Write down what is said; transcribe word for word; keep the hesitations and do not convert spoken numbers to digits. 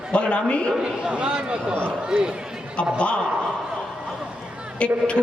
বলেন আমি আব্বা একটু।